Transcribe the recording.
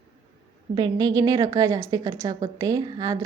ಬೆಣ್ಣೆಗೇ ರೊಕ್ಕ ಜಾಸ್ತಿ ಖರ್ಚಾಗುತ್ತೆ. ಆದರೂ.